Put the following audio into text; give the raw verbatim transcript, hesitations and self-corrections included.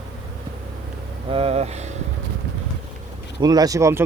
아, 오늘 날씨가 엄청.